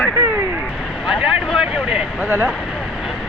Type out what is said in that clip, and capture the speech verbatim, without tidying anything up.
माझ्या बघ केवढे. बस झालं.